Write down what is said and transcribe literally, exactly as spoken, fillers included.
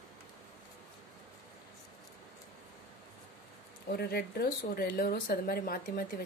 ஒரு red rose ஒரு yellow rose அது மாதிரி மாற்றி மாற்றி.